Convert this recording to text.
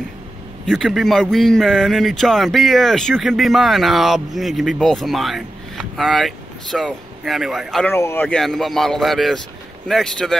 You can be my wingman anytime. BS, you can be mine. You can be both of mine. All right. So anyway, I don't know, again, what model that is. Next to that.